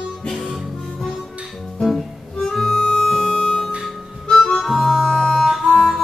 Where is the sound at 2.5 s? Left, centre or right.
Centre.